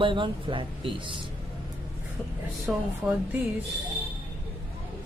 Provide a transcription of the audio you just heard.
By one flat piece. So for this.